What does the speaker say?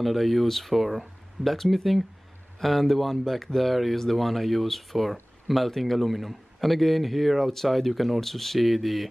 That I use for blacksmithing, and the one back there is the one I use for melting aluminum. And again, here outside you can also see the